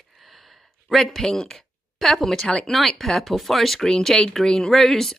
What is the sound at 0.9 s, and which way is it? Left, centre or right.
Speech, centre.